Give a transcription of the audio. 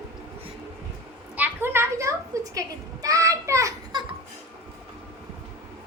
এখন আমি যাবো ফুচকা খেতে। টাটা।